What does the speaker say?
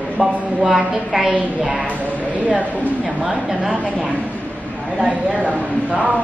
Bông hoa trái cây và đồ để cúng nhà mới cho nó cả nhà. Ở đây là mình có.